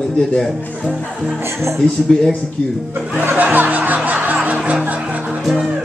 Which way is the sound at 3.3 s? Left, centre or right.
Right.